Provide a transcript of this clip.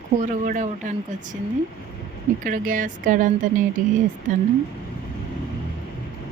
కూర కూడా అవటానికి వచ్చింది. ఇక్కడ గ్యాస్ కాడ అంతా నీట్గా చేస్తాను.